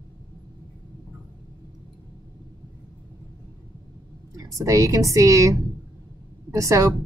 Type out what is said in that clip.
So there you can see the soap.